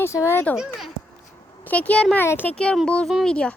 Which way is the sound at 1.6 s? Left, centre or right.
Left.